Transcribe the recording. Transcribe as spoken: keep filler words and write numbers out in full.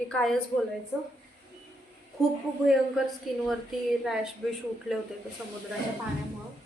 कायच बोलायचं, खूप भयंकर स्किनवरती रॅश बिश उठले होते ते समुद्राच्या पाण्यामुळं.